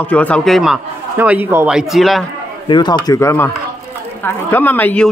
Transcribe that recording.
住個手機嘛，因為呢個位置咧，你要托住佢啊嘛。咁係咪要？